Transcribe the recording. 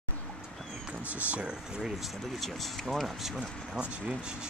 Here comes the serve. There it is. Now look at you. She's going up. She's going up. No, she didn't. She's